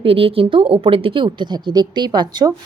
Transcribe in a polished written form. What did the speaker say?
পেরিয়ে কিন্তু ওপরের দিকে উঠতে থাকি। দেখতেই পাচ্ছ।